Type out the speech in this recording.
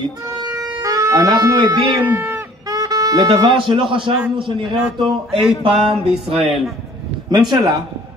אנחנו עדים לדבר שלא חשבנו שנראה אותו אי פעם בישראל. ממשלה.